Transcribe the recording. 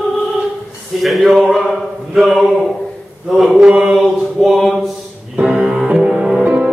Signora, no, the world wants you.